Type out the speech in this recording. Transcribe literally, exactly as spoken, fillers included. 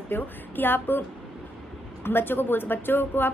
हो कि आप बच्चों को बोल बच्चों को आप।